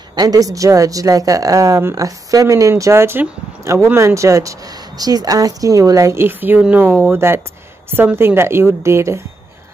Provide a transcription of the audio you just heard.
And this judge, like a feminine judge, a woman judge, she's asking you like if you know that something that you did.